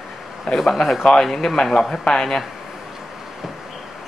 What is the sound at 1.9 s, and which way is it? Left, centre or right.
Speech, left.